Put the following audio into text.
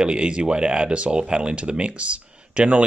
Fairly easy way to add a solar panel into the mix. Generally,